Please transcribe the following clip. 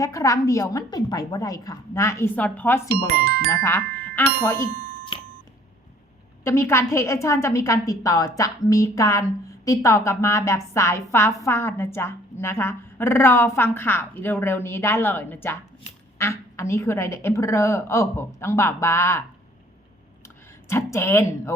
ค่ครั้งเดียวมันเป็นไปว่าใดค่ะนะ It's not possible นะคะอ่ะขออีก จะมีการ take action จะมีการติดต่อ จะมีการติดต่อกลับมาแบบสายฟ้าฟาดนะจ๊ะนะคะ รอฟังข่าวเร็วๆนี้ได้เลยนะจ๊ะ อ่ะ อันนี้คืออะไร The Emperor โอ้โห ต้องบอกว่า ชัดเจน